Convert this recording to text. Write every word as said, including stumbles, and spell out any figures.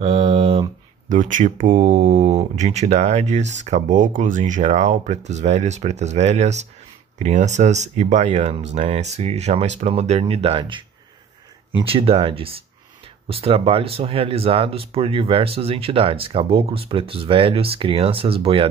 Uh, do tipo de entidades, caboclos em geral, pretos velhos, pretas velhas, crianças e baianos, né? Esse já mais para a modernidade. Entidades. Os trabalhos são realizados por diversas entidades: caboclos, pretos velhos, crianças, boiadeiros.